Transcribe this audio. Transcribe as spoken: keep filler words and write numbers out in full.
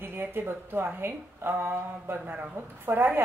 दिली आहे ते बघतो आहे, बघणार आहोत. फरारी.